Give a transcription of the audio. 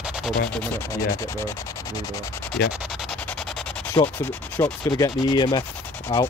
Hold on for a minute, I'm going to get the reader. Yeah. Shock's going to get the EMF out.